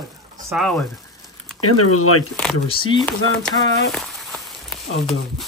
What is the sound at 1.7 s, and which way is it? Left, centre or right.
Speech, left.